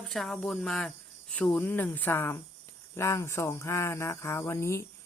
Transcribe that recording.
เช้าบนมา 013 ล่าง 25 นะคะ วันนี้